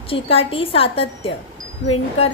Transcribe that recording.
चिकाटी, सातत्य. विणकर.